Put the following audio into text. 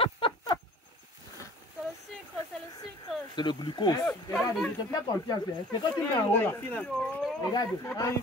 C'est le sucre, c'est le sucre. C'est le glucose. Regarde, je te fais confiance. Hein. C'est que tu mets en haut là. Regarde. Hein.